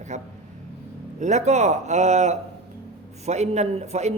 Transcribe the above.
นะครับ แล้วก็ فإن